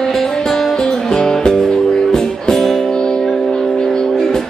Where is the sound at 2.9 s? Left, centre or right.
Centre.